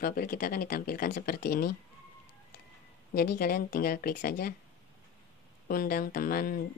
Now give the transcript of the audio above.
Profil kita akan ditampilkan seperti ini. Jadi kalian tinggal klik saja undang teman.